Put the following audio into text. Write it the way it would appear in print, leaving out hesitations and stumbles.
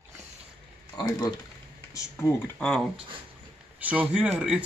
I got spooked out. So here it